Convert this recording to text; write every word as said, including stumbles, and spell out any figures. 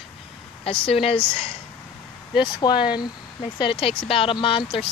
As soon as this one, they said it takes about a month or